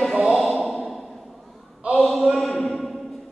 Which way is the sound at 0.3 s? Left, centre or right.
Centre.